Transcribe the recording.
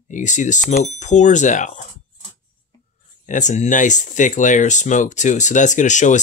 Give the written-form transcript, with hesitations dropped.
You can see the smoke pours out. And that's a nice thick layer of smoke too. So that's going to show us